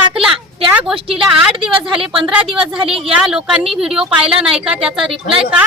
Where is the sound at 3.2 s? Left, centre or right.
Centre.